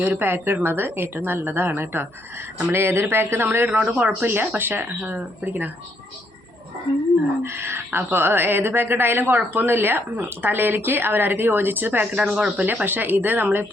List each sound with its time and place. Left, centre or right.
0.0 s speech: right
3.7 s speech: right
7.4 s speech: right
12.1 s speech: centre
12.6 s speech: right